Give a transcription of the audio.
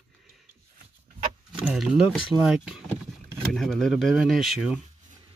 It looks like we're gonna have a little bit of an issue.